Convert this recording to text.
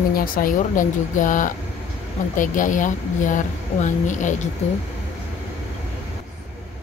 Minyak sayur dan juga mentega ya, biar wangi kayak gitu.